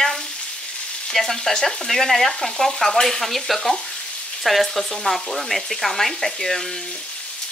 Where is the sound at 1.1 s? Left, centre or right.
Centre.